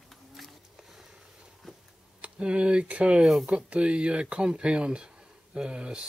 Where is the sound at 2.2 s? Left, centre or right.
Right.